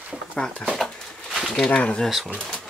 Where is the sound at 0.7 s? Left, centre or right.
Centre.